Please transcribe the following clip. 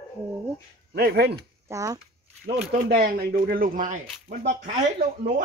โห นี่เพ่น จ้า โน่นต้นแดงน่ะดูที่ลูกไม้ มันบอกขายให้หนู